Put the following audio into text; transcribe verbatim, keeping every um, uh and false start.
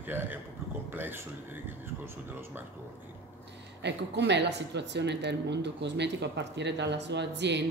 È un po' più complesso il, il discorso dello smart working. Ecco, com'è la situazione del mondo cosmetico a partire dalla sua azienda?